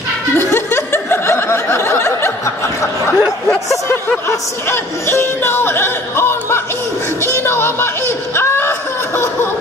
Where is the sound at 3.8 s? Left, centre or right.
Left.